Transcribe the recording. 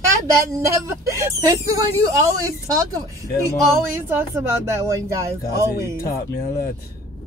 That never. That's the one you always talk about. he Yeah, man. Always talks about that one, guys. Always. It taught me a lot.